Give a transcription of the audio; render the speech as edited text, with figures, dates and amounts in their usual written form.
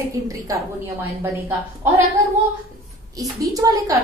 Secondary carbonium ion बनेगा। और अगर वो इस बीच वाले